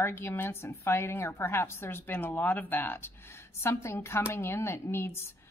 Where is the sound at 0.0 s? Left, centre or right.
Left.